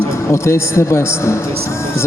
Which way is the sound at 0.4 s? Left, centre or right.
Left.